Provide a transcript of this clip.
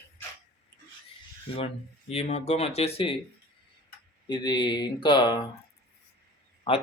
ఇదిగోండి, ఈ మగ్గం వచ్చేసి ఇది ఇంకా.